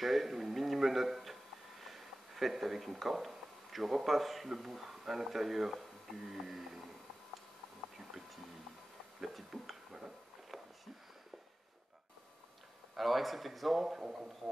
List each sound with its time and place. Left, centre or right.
0.0 s speech: centre
9.2 s a sound: centre
12.9 s a man's voice: centre
13.9 s speech: centre